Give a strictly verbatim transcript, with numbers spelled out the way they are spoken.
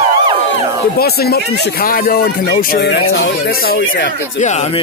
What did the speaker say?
No. They're busting them up from Chicago and Kenosha. and Oh, yeah, that's all over the always, that's always happens. Yeah, I mean.